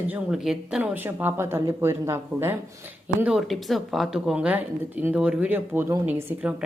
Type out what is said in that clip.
உங்களுக்கு எத்தனை வருஷம் பாப்பா தள்ளி போயிருந்தா கூட இந்த ஒரு டிப்ஸை பார்த்துக்கோங்க. இந்த ஒரு வீடியோ போதும், நீங்கள் சீக்கிரம்.